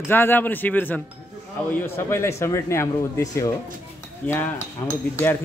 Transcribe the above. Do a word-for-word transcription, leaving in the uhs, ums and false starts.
जहाँ जहाँ पनि शिविर छन्। अब यो सबैलाई समेट्ने हाम्रो उद्देश्य हो। यहाँ हाम्रो विद्यार्थी।